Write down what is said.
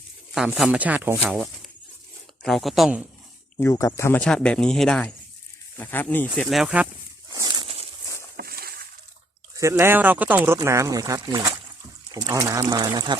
ตามธรรมชาติของเขาอะ เราก็ต้อง อยู่กับธรรมชาติแบบนี้ให้ได้ นะครับ นี่เสร็จแล้วครับ เสร็จแล้วเราก็ต้องรดน้ำไงครับ นี่ ผมเอาน้ำมานะครับ